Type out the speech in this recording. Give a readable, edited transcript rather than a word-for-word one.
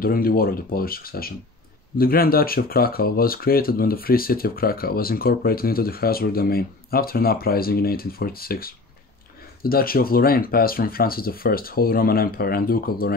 During the War of the Polish Succession. The Grand Duchy of Krakow was created when the Free City of Krakow was incorporated into the Habsburg domain after an uprising in 1846. The Duchy of Lorraine passed from Francis I, Holy Roman Emperor and Duke of Lorraine.